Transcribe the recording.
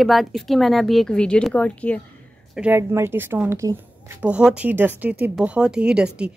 के बाद इसकी मैंने अभी एक वीडियो रिकॉर्ड की है red multi stone की, बहुत ही डस्टी थी, बहुत ही डस्टी।